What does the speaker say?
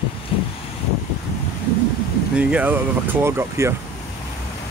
You get a little bit of a clog up here.